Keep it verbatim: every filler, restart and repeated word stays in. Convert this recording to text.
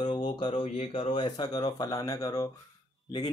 वो करो, ये करो, ऐसा करो, फलाना करो, लेकिन।